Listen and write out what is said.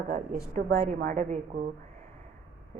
ಎಷ್ಟು ಬಾರಿ ಮಾಡಬೇಕು?